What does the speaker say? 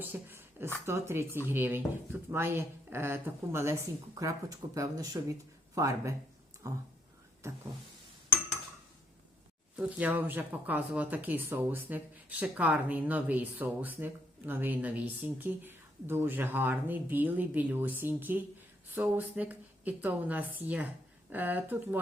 130 гривень. Тут має таку малесеньку крапочку, певно, що від фарби. О, таку. Тут я вам вже показувала такий соусник, шикарний новий соусник, новий новісінький, дуже гарний, білий, білюсінький соусник. І то у нас є, тут